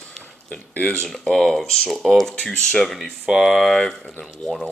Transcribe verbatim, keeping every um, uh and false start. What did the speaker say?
Then is and of, so of two seventy-five, and then one oh.